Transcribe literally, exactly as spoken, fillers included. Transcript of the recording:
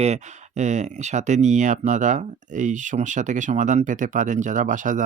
সাথে নিয়ে আপনারা এই সমস্যা থেকে সমাধান পেতে পারেন যারা বাসা।